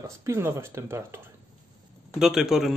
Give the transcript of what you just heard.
Teraz pilnować temperatury. Do tej pory.